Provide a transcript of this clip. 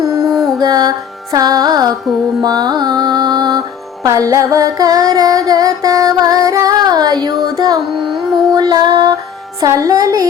సాకుమా. Pallava కరగత వరాయుధమ్ములా సల్లలి.